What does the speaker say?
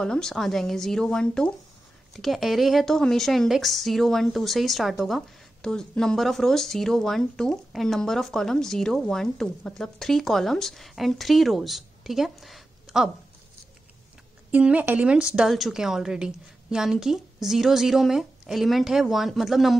Columns आ जाएंगे 0 1 2, ठीक है। एरे है तो हमेशा इंडेक्स 0 1 2 से ही स्टार्ट होगा, तो number of rows 0 1 2 and number of columns 0 1 2, मतलब 3 कॉलम्स एंड 3 रोज, ठीक है। अब इनमें एलिमेंट्स डल चुके हैं ऑलरेडी, यानी कि 0 0 में एलिमेंट है 1, मतलब।